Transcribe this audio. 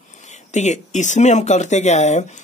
देखिए इसमें हम करते क्या है?